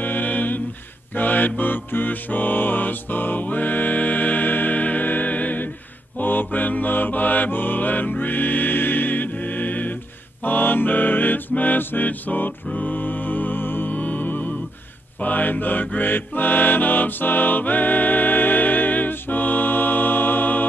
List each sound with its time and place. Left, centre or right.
0.0 s a capella: left
1.1 s mantra: left
10.4 s music: left
13.9 s music: left
15.2 s mantra: left